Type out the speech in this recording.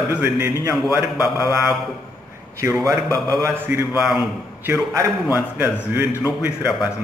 Padhuze neni, nyange vari baba vako, chero vari baba vasiri vangu, chero ari munhu wandisingazive, ndinokuisira pasi.